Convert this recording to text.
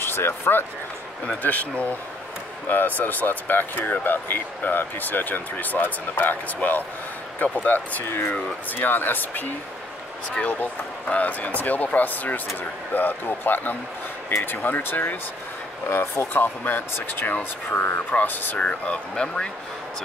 Say up front, an additional set of slots back here, about 8 PCI Gen 3 slots in the back as well. Couple that to Xeon SP scalable, Xeon scalable processors. These are dual platinum 8200 series. Full complement, 6 channels per processor of memory. So